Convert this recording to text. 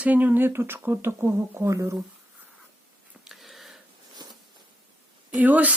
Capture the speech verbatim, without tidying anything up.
Синю ниточку такого кольору. І ось.